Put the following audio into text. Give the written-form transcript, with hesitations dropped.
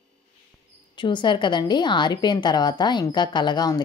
చూసారు కదండి, ఆరిపోయిన తర్వాత ఇంకా కలగా ఉంది.